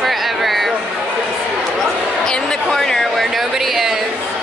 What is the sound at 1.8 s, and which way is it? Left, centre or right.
Speech, centre.